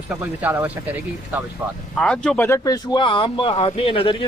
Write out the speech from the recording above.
उसका कोई विचार अवश्य करेगी, इतना विश्वास है। आज जो बजट पेश हुआ, आम आदमी के नजरिए।